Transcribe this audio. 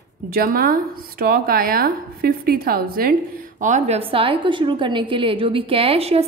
जमा स्टॉक आया 50,000 और व्यवसाय को शुरू करने के लिए जो भी कैश या